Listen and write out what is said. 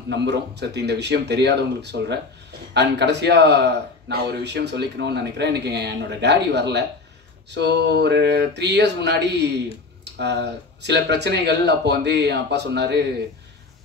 நம்புகிறோம். ஸோ இந்த விஷயம் தெரியாதவங்களுக்கு சொல்கிறேன். அண்ட் கடைசியாக நான் ஒரு விஷயம் சொல்லிக்கணும்னு நினைக்கிறேன். இன்றைக்கி என்னோடய டேடி வரல. ஸோ ஒரு 3 இயர்ஸ் முன்னாடி சில பிரச்சனைகள் அப்போ வந்து என் அப்பா சொன்னார்.